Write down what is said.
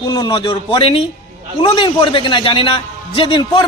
কোনো নজর পড়েনি, কোনোদিন পড়বে কিনা জানি না, যেদিন পড়বে।